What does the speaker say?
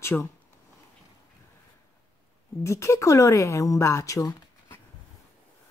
Di che colore è un bacio?